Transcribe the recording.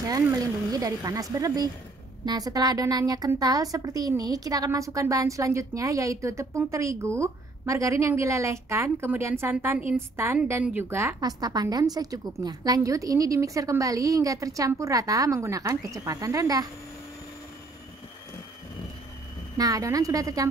Dan melindungi dari panas berlebih. Nah, setelah adonannya kental seperti ini, kita akan masukkan bahan selanjutnya, yaitu tepung terigu, margarin yang dilelehkan, kemudian santan instan, dan juga pasta pandan secukupnya. Lanjut, ini dimixer kembali hingga tercampur rata menggunakan kecepatan rendah. Nah, adonan sudah tercampur.